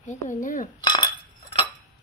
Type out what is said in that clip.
Hết rồi nhá.